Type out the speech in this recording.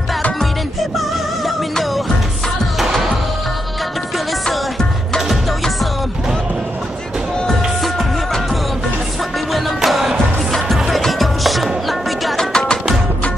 Battle me, then let me know. Got the feeling, son. Let me throw you some. People, here I come. I sweat me when I'm done. We got the radio shook like we got a.